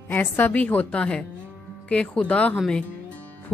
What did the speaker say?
ऐसा भी होता है कि खुदा हमें।